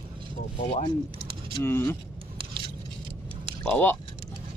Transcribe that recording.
Bawaan. Bawa.